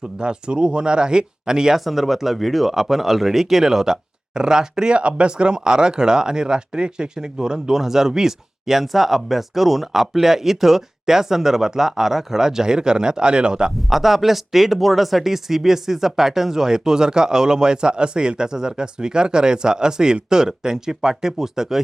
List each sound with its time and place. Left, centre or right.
0.2 s speech: right
1.8 s speech: centre
4.4 s speech: centre
13.9 s speech: centre